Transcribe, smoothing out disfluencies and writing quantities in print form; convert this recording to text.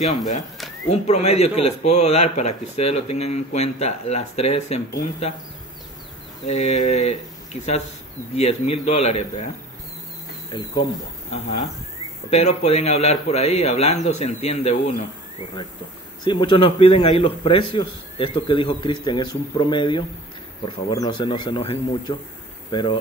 ¿Verdad? Un promedio que les puedo dar para que ustedes lo tengan en cuenta, las tres en punta, quizás $10,000, ¿verdad? El combo. Ajá. Okay. Pero pueden hablar por ahí, hablando se entiende uno. Correcto. Sí, muchos nos piden ahí los precios. Esto que dijo Cristian es un promedio. Por favor, no se nos enojen mucho, pero